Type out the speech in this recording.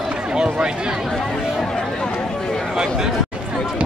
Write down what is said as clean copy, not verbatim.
Or right here. Like this.